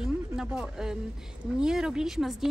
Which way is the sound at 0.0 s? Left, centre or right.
Centre.